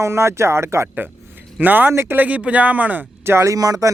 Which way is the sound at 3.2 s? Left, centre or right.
Right.